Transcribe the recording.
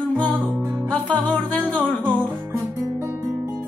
Un modo a favor del dolor.